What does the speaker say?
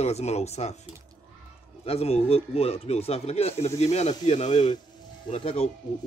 Lazima la usafi, lazima uwe unatumia usafi, lakini inategemeana pia na wewe unataka.